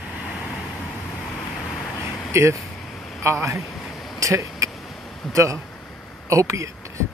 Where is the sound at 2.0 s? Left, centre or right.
Right.